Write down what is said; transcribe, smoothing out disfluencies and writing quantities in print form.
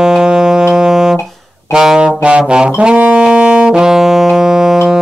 (no speech)